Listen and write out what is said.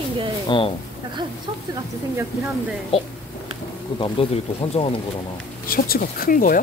게 약간 셔츠 같이 생겼긴 한데. 어? 그 남자들이 또 환장하는 거잖아. 셔츠가 큰 거야?